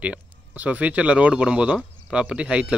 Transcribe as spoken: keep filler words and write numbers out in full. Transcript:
So ஃபியூச்சரில் road போடும்போதும் property ஹைட்டில்.